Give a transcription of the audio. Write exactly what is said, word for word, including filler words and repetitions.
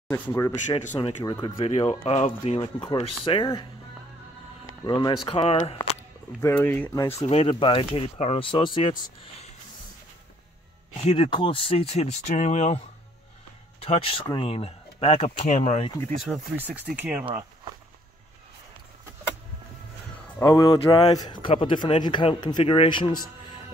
Nick from Gordy Bochet. Just want to make a real quick video of the Lincoln Corsair. Real nice car, very nicely rated by J D Power and Associates. Heated cooled seats, heated steering wheel, touch screen, backup camera. You can get these with a three sixty camera. All-wheel drive, a couple different engine configurations.